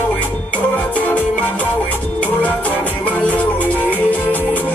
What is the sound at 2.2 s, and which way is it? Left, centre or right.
Music, centre.